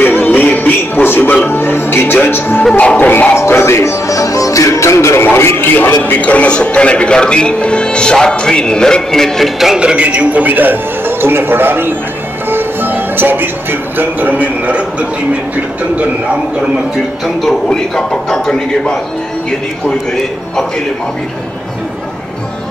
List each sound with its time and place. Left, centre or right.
0.0 s music: left
2.2 s speech: left
2.8 s music: left
3.1 s speech: left
3.3 s music: left
5.3 s a sound: left
6.0 s a man's voice: left; by 9.8 s centre
9.8 s a man's voice: centre
17.6 s a man's voice: centre